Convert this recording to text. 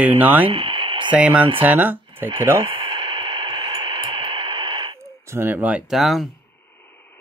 9, same antenna, take it off, turn it right down.